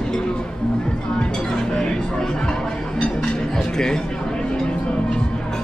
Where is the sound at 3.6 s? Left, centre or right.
Centre.